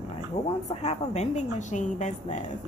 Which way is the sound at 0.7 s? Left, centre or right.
Left.